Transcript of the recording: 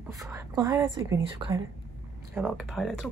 Of heb ik al highlights? Ik weet niet of ik highlights. Jawel, ik heb highlights op.